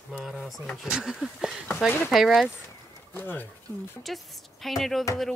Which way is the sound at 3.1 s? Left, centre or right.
Left.